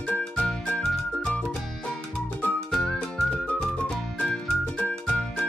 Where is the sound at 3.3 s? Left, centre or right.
Left.